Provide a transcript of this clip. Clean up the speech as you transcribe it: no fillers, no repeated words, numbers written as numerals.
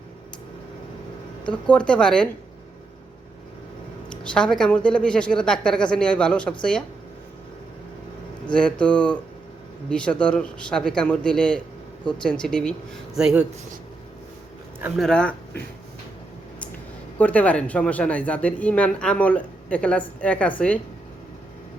তবে করতে পারেন। সাপে কামড় দিলে বিশেষ করে ডাক্তারের কাছে নেওয়াই ভালো সবচেয়ে, যেহেতু বিষধর সাপে কামড় দিলে খুব সেন্সিটিভই। যাই হোক, আপনারা করতে পারেন, সমস্যা নাই। যাদের ইমান আমল এখলাস এক আছে।